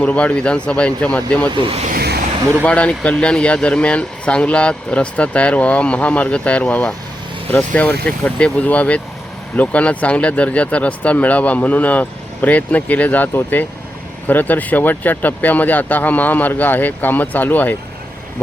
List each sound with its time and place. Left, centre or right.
0.0 s speech: centre
2.6 s speech: centre